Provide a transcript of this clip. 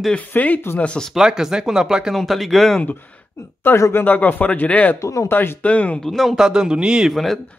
Defeitos nessas placas, né? Quando a placa não está ligando, está jogando água fora direto, não está agitando, não está dando nível, né?